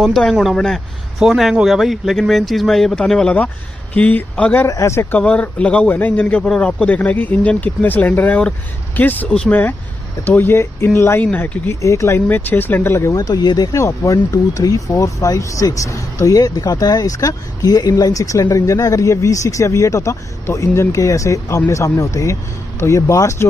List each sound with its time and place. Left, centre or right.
0.0 s speech: centre
4.6 s speech: left
5.1 s speech: centre; by 11.2 s left
11.3 s speech: left
11.7 s speech: left
12.3 s speech: left
13.1 s speech: left